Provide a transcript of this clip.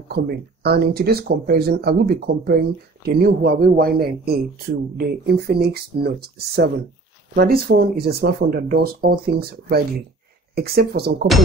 Coming. And in today's comparison, I will be comparing the new Huawei Y9a to the Infinix Note 7. Now this phone is a smartphone that does all things rightly, except for some couple